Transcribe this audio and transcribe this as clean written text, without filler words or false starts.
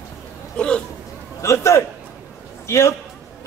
Terus. Selesai. Siap.